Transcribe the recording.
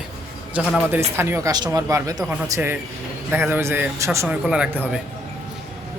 যখন আমাদের স্থানীয় কাস্টমার বাড়বে তখন হচ্ছে দেখা যাবে যে সবসময় খোলা রাখতে হবে।